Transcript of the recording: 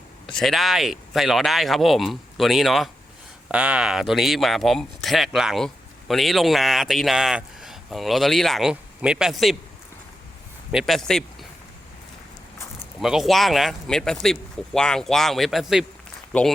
ใช้ได้ใส่ล้อได้ครับผม ตัวนี้เนาะ ตัวนี้มาพร้อมแท็กหลัง ตัวนี้ลงนาตีนาโรตารี่หลังเมตร80เมตร80มันก็กว้างนะเมตร80กว้างกว้างเมตร80ลง